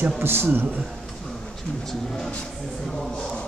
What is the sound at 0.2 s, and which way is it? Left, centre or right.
Speech, right.